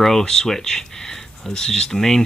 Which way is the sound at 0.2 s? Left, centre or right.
Centre.